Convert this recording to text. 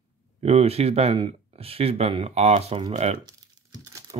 Ooh, she's been awesome at